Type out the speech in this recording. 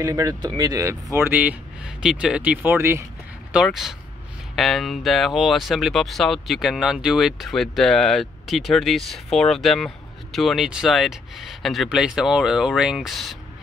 Millimeter 40 T40 Torx, and the whole assembly pops out. You can undo it with the T30s, four of them, two on each side, and replace the O-rings.